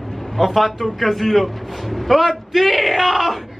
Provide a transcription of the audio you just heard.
Ho fatto un casino. Oddio!